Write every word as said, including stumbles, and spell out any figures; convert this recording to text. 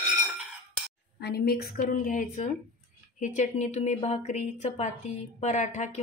आणि मिक्स करून घ्यायचं. ही चटणी तुम्ही भाकरी, चपाती, पराठा किंवा.